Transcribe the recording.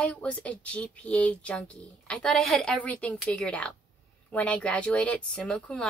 I was a GPA junkie. I thought I had everything figured out. When I graduated summa cum